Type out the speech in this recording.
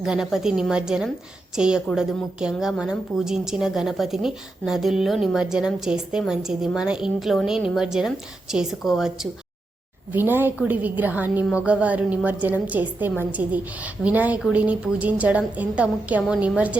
గణపతి నిమజ్జనం చేయకూడదు. ముఖ్యంగా మనం పూజించిన గణపతిని నదుల్లో నిమజ్జనం చేస్తే మంచిది. మన ఇంట్లోనే నిమజ్జనం చేసుకోవచ్చు. వినాయకుడి విగ్రహాన్ని మగవారు నిమజ్జనం చేస్తే మంచిది. వినాయకుడిని పూజించడం ఎంత ముఖ్యమో నిమజ్జనం.